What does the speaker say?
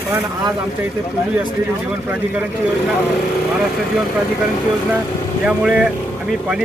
पण आज आमच्या इथे पूर्वी असलेली जीवन प्राधिकरणची योजना, महाराष्ट्र जीवन प्राधिकरणची योजना, यामुळे आम्ही पाणी.